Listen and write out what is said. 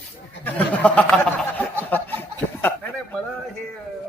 नाही नाही, मला हे.